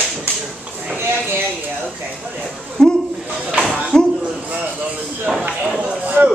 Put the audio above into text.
Yeah, okay, whatever.